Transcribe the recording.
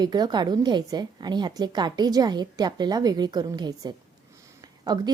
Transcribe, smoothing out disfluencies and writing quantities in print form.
वेगळं काढून घ्यायचं आहे आणि ह्यातले काटे जे आहेत ते आपल्याला वेगळे करून घ्यायचे आहेत. अगदी.